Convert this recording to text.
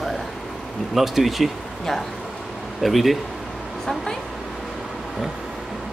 Now still itchy? Yeah. Every day? Sometimes. Huh?